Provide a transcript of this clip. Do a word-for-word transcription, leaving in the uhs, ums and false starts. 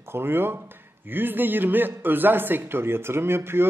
Konuyor. yüzde yirmi özel sektör yatırım yapıyor.